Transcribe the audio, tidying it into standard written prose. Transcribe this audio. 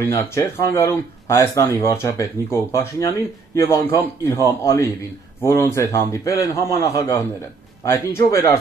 Օրինակ չէր խանգարում Հայաստանի վարչապետ Նիկոլ Փաշինյանին եւ անգամ Իլհամ Ալիևին, որոնց հետ հանդիպել են համանախագահները։ Այդ ինչով էր։